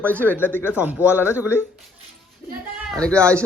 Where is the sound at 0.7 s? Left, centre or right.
Centre.